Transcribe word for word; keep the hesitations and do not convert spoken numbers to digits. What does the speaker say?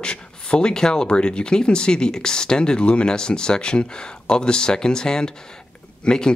Fully calibrated, you can even see the extended luminescent section of the seconds hand, making